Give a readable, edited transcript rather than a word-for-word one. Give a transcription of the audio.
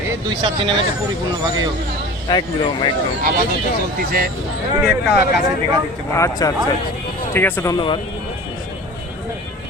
এই 2-4 দিনের মধ্যে পরিপূর্ণভাবে হবে। একদম একদম। আপাতত চলতেছে, একটা গাছে দেখা দিচ্ছে। আচ্ছা আচ্ছা আচ্ছা, ঠিক আছে, ধন্যবাদ।